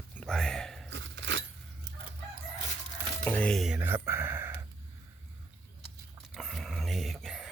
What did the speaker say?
ไป นี่นะครับ นี่อีก